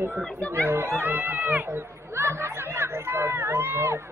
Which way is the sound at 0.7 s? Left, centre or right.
Right.